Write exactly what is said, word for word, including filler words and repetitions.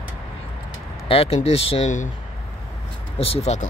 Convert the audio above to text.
Air condition. Let's see if I can